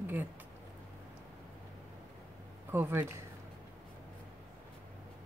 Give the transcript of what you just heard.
Get covered.